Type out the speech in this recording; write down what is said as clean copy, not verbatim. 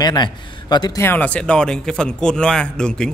này. Và tiếp theo là sẽ đo đến cái phần côn loa, đường kính.